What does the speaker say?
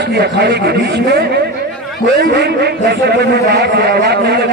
अखाड़े के बीच में कोई भी दर्शक बंधु बाहर से आवाज नहीं।